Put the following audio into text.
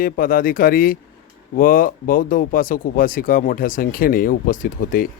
पदाधिकारी व बौद्ध उपासक उपासिका मोठ्या संख्येने उपस्थित होते.